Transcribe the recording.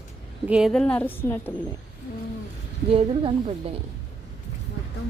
గేదెలు నరుస్తున్నట్టుంది, గేదెలు కనపడ్డాయి. మొత్తం.